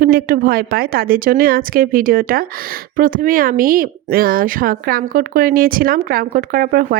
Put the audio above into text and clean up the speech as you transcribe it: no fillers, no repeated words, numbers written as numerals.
শুনলে একটু ভয় পায়, তাদের জন্য আজকের ভিডিওটা। প্রথমে আমি ক্রাম কোট করে নিয়েছিলাম। ক্রাম কোট করার পর।